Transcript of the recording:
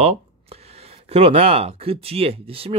그러나 그 뒤에 이제